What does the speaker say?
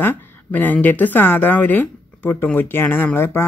പിന്നെ എന്റെ അടുത്ത് സാധാ ഒരു പുട്ടും കുറ്റിയാണ്. നമ്മളിപ്പോൾ.